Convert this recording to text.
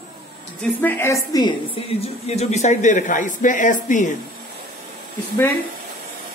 जिसमें एस नहीं है, जैसे ये जो बिसाइड दे रखा है इसमें एस नहीं है, इसमें।